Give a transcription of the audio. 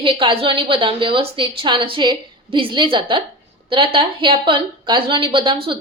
हे काजू आणि बदाम व्यवस्थित छान असे भिजले जातात. तर आता हे आपण काजू आणि बदाम सुद्धा.